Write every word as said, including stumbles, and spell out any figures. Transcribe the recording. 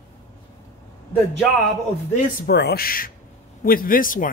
the job of this brush with this one.